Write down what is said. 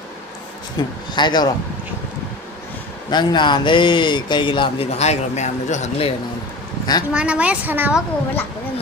ꯍꯥꯏꯗꯧꯔꯣ? ꯅꯪ ꯅꯍꯥꯟꯗꯩ ꯀꯩꯒꯤ ꯂꯥꯛꯑꯝꯗ꯭ꯔꯤꯅꯣ ꯍꯥꯏꯈ꯭ꯔꯣ, ꯃꯌꯥꯝꯅꯁꯨ ꯍꯪ ꯂꯩꯔꯦ ꯅꯉꯣꯟꯗ꯫ ꯍꯥ? ꯏꯃꯥꯟꯅꯕ ꯁꯥꯟꯅꯕ ꯀꯧꯕ ꯂꯥꯛꯄ꯫